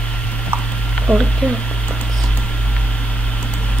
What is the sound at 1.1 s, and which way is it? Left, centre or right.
Speech, left.